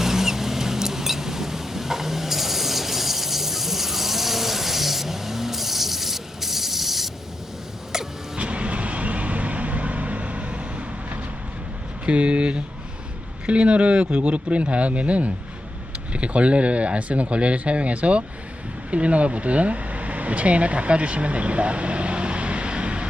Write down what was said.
클리너를 골고루 뿌린 다음에는 이렇게 걸레를 안 쓰는 걸레를 사용해서 클리너가 묻은 체인을 닦아주시면 됩니다.